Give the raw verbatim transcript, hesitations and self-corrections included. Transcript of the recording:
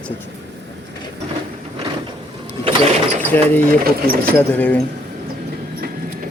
І черрі є по п'ятдесят гривень.